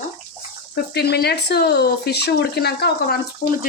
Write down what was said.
15 minutes fish ఉడికినాక ఒక 1 spoon.